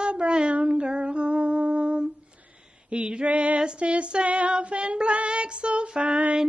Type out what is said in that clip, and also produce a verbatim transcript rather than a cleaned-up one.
Brown girl home. He dressed hisself in black so fine.